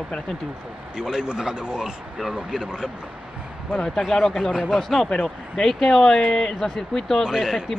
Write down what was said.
Operación Triunfo. Igual hay un concejal de Vox que no lo quiere, por ejemplo. Bueno, está claro que los de Vox no, pero veis que los circuitos de